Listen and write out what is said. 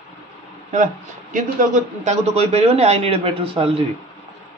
ହେଲା। କିନ୍ତୁ ତାଙ୍କୁ ତ କହିପାରିବନି, "I need a better salary."